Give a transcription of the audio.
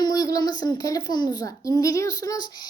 Uygulamasını telefonunuza indiriyorsunuz.